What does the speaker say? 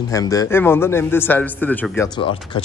Hem ondan hem de serviste de çok yatma artık kaç.